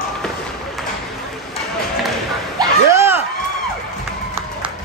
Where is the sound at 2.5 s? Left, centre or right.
Centre.